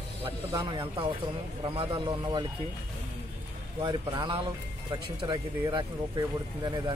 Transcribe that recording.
రక్తదానం ఎంత అవసరమో, ప్రమాదాల్లో ఉన్న వాళ్ళకి వారి ప్రాణాలు రక్షించడానికి ఇది ఏ రకంగా ఉపయోగపడుతుంది అనే దాని.